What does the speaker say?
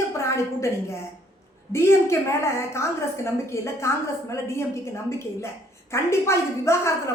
பிராணி கூட்டணிங்க. டிஎம்கே மேல காங்கிரஸ்க்கு நம்பிக்கை இல்லை, காங்கிரஸ் மேல டிஎம்கேக்கு நம்பிக்கை இல்லை. கண்டிப்பா இது விவாகரத்துல.